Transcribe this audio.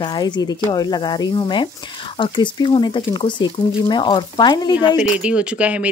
Guys ये देखिए oil लगा रही हूँ मैं और क्रिस्पी होने तक इनको सेकूंगी मैं। और finally guys ready हो चुका है।